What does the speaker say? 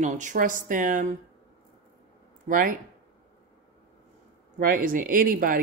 Don't trust them, right? Right? Is there anybody